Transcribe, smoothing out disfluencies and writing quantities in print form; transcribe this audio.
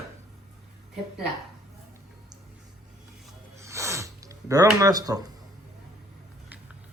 Thepla. ગરમ નાસ્તો.